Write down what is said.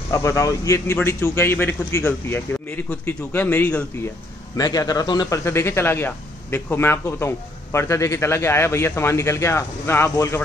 अब बताओ, ये इतनी बड़ी चूक है, ये मेरी खुद की गलती है कि मेरी खुद की चूक है, मेरी गलती है। मैं क्या कर रहा था, उन्हें पर्चा दे के चला गया। देखो मैं आपको बताऊँ, पर्चा दे के चला गया, आया भैया सामान निकल गया, उसने हाँ बोल के।